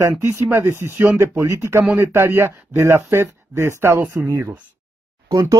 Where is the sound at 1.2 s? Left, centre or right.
Right.